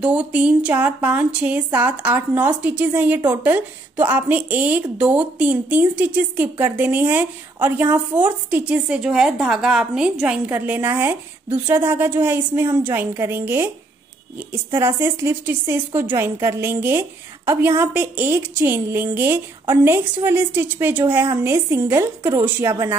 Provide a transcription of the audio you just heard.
2 3 4 5 6 7 8 9 stitches हैं ये total. तो आपने 1 2 3 3 स्टिचेस स्किप कर देने हैं और यहाँ फोर्थ स्टिचेस से जो है धागा आपने ज्वाइन कर लेना है। दूसरा धागा जो है इसमें हम ज्वाइन करेंगे, इस तरह से स्लिप स्टिच से इसको ज्वाइन कर लेंगे। अब यहाँ पे एक चेन लेंगे और नेक्स्ट वाले स्टिच पे जो है हमने सिंगल क्रोशिया बना।